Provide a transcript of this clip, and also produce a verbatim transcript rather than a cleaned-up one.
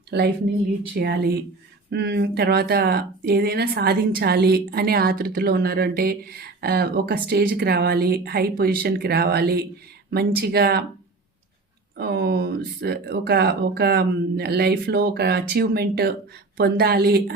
లైఫ్ని లీడ్ చేయాలి, తర్వాత ఏదైనా సాధించాలి అనే ఆతృతలో ఉన్నారు. అంటే ఒక స్టేజ్కి రావాలి, హై పొజిషన్కి రావాలి, మంచిగా ఒక ఒక లైఫ్లో ఒక అచీవ్మెంట్ పొందాలి.